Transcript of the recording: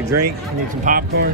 Drink, need some popcorn.